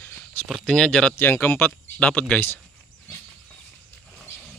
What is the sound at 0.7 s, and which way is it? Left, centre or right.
Speech, centre.